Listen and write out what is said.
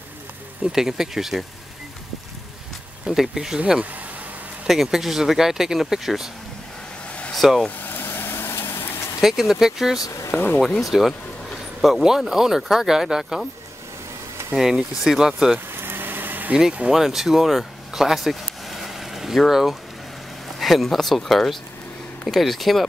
He's taking pictures here. I'm taking pictures of him. Taking pictures of the guy taking the pictures. So, taking the pictures, I don't know what he's doing. But oneownercarguy.com. And you can see lots of unique one and two owner classic Euro and muscle cars. I think I just came up.